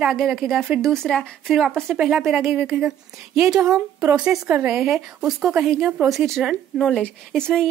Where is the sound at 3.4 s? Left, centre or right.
Centre.